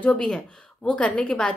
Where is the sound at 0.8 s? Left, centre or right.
Left.